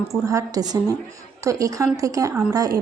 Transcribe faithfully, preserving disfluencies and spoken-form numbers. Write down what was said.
রামপুরহাট স্টেশনে। তো এখান থেকে আমরা।